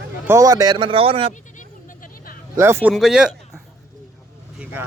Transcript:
เพราะว่าแดดมันร้อนครับ แล้วฝุ่นก็เยอะ